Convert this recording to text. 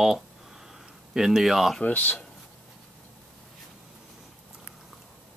In the office.